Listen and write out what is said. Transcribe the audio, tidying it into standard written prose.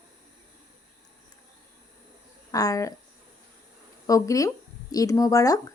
আর অগ্রিম ঈদ মোবারক।